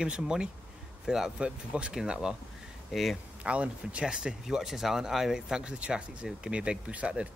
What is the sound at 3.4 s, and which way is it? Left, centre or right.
Speech, centre.